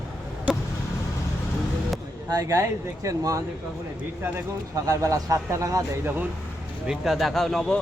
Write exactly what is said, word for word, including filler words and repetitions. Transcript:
Hi guys, দেখছেন মহাদেব ঠাকুরের ভিড়টা দেখুন, সকালবেলা সাতটা নাগাদ। এই দেখুন ভিড়টা দেখাও নেবো।